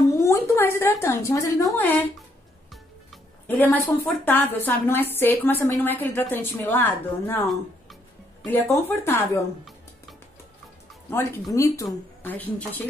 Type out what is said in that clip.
Muito mais hidratante, mas ele não é. Ele é mais confortável, sabe? Não é seco, mas também não é aquele hidratante melado, não. Ele é confortável. Olha que bonito. Ai, gente, achei